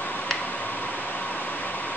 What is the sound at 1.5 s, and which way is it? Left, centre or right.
Vehicle, left.